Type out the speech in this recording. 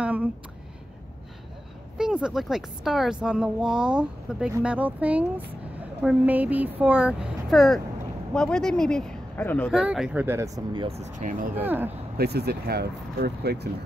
things that look like stars on the wall, the big metal things, were maybe for what were they? Maybe I don't know that. I heard that at somebody else's channel, that places that have earthquakes and